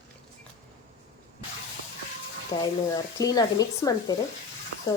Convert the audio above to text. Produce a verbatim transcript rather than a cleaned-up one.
ಐನ್ clean ಆದ್ mix ಮನ್ಪೆರ್. So.